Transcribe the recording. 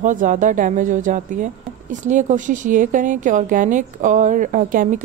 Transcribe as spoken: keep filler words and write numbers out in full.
बहुत ज़्यादा डैमेज हो जाती है। इसलिए कोशिश ये करें कि ऑर्गेनिक और केमिकल।